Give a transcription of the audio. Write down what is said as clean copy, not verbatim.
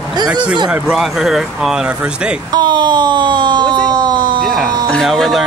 Actually, where I brought her on our first date. Oh. Yeah. Now we're learning.